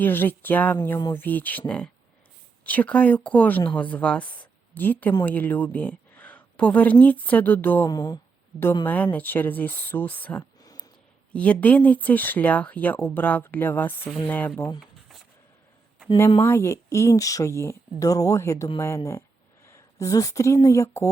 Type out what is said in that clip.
І життя в ньому вічне. Чекаю кожного з вас, діти мої любі. Поверніться додому, до мене через Ісуса. Єдиний цей шлях я обрав для вас в небо. Немає іншої дороги до мене. Зустріну я.